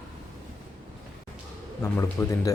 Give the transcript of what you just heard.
നമ്മളിപ്പോൾ ഇതിന്റെ